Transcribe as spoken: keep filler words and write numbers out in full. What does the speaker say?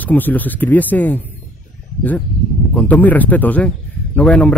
Como si los escribiese, no sé, con todos mis respetos, ¿eh? No voy a nombrar.